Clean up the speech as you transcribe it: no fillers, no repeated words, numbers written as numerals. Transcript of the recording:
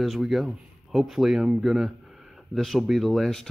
As we go. Hopefully this will be the last